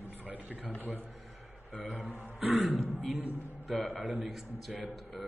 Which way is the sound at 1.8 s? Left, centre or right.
Right.